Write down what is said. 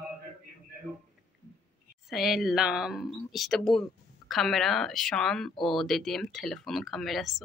Selam. İşte bu kamera şu an o dediğim telefonun kamerası.